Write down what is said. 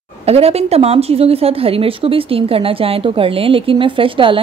अगर आप इन तमाम चीज़ों के साथ हरी मिर्च को भी स्टीम करना चाहें तो कर लें, लेकिन मैं फ्रेश डालना